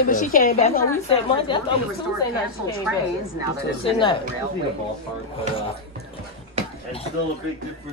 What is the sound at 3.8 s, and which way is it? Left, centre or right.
Speech, centre.